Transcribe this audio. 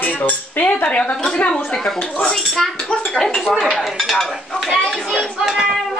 Pietari, otatko sinä mustikkakukkoa? Mustikka. Etkö sinäkään? Saisinko mä?